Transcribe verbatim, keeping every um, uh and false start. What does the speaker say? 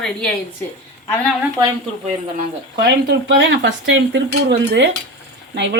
Ready ஆயிடுச்சு. அதனால தான் கோயம்புத்தூர் போயிருந்தோம் நாங்கள். கோயம்புத்தூர் இப்போ தான் நான் ஃபஸ்ட் டைம் திருப்பூர் வந்து நான் இவ்வளோ.